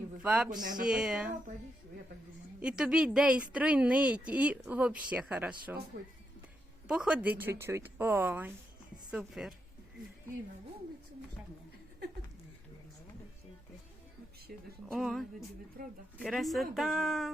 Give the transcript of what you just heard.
Вообще. Повесил, я так думаю. І тобі йде, і стройнить, і вообще хорошо. Походь. Походи чуть-чуть. Ой, супер. І на вулицю можна. На вулицю йти. Вообще даже ничего О. не надо делать, правда? Красота.